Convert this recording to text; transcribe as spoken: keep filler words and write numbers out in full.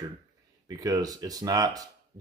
Because it's not.